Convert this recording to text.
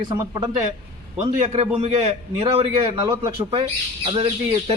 ಸಂಬಂಧಪಟ್ಟಂತೆ 1 ಎಕರೆ ಭೂಮಿಗೆ ನೀರಾವರಿಗೆ 40 ಲಕ್ಷ ರೂಪಾಯಿ, ಅದೇ ರೀತಿ.